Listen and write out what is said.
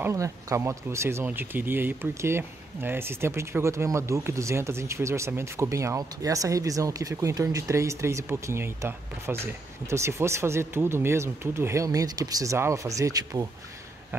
Né, com a moto que vocês vão adquirir aí, porque esses tempos a gente pegou também uma Duke 200, a gente fez o orçamento, ficou bem alto. E essa revisão aqui ficou em torno de 3, 3 e pouquinho aí, tá? Pra fazer. Então se fosse fazer tudo mesmo, tudo realmente que precisava fazer, tipo